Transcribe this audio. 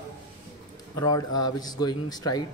Rod which is going straight.